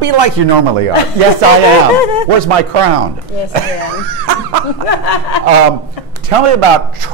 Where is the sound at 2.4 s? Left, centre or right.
Right.